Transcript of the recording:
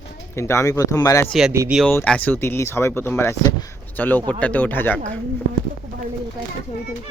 কিন্তু আমি প্রথমবার আসছি, আর দিদিও, আসু, তিল্লি সবাই প্রথমবার আসছে। চলো ওপরটাতে ওঠা যাক। খুব ভালো লেগেছে, কয়েকটা ছবি টবি।